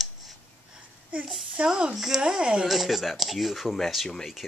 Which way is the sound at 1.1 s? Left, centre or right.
Right.